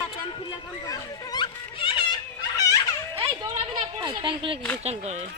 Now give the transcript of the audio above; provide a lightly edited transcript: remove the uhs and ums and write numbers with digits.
Pan খুলে কি চান করে?